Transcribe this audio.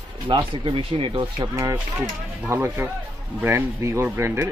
Last একটা machine, এটা হচ্ছে আপনার খুব ভালো একটা ব্র্যান্ড, ভিগোর ব্র্যান্ডের।